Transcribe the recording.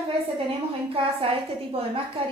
Veces tenemos en casa este tipo de mascarilla.